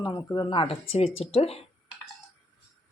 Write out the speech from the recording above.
നമുക്കിതൊന്ന് അടച്ച് വെച്ചിട്ട്.